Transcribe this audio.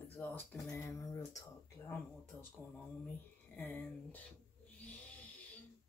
Exhausted, man. Real talk. I don't know what the hell's going on with me. And